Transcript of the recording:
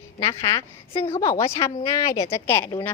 นะคะ ซึ่งเขาบอกว่าชำง่ายเดี๋ยวจะแกะดูนะ